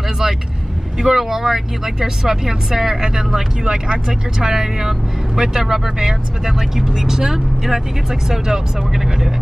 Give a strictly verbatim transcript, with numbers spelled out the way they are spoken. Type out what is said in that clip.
Is like you go to Walmart and get like their sweatpants there, and then like you like act like you're tie-dyeing them with the rubber bands, but then like you bleach them, and I think it's like so dope, so we're gonna go do it.